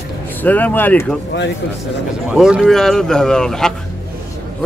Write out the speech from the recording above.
السلام عليكم. وعليكم السلام. Ur nwiɣ ara ad hedreɣ lḥeqq.